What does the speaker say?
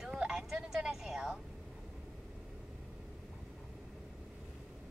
안전운전하세요.